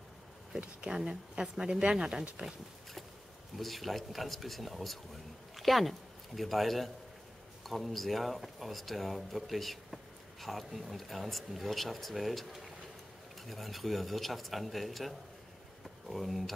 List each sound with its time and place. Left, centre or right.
0.6 s speech: right
3.5 s speech: centre